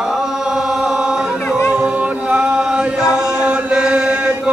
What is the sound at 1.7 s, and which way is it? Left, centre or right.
Chant, right.